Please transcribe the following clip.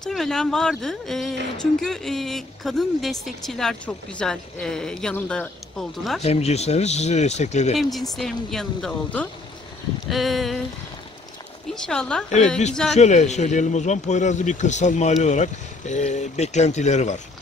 Muhtemelen vardı. Çünkü kadın destekçiler çok güzel yanımda oldular. Hem cinsleriniz sizi destekledi. Hem cinslerim yanımda oldu. İnşallah Evet, biz güzel. şöyle söyleyelim o zaman, Poyrazlı bir kırsal mahalle olarak beklentileri var.